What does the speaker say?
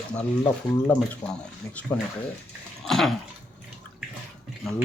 நல்லா ஃபுல்லாக மிக்ஸ் பண்ணணும். மிக்ஸ் பண்ணிவிட்டு நல்லா.